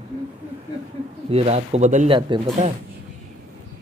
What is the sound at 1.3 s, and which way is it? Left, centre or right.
Speech, right.